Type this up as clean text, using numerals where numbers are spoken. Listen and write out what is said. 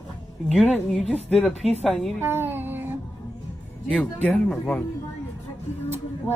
You didn't. You just did a peace sign. You didn't. Hi. You get out of my vlog. What?